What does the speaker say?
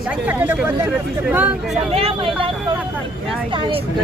सगळ्या महिलांकडून रिक्वेस्ट आहे.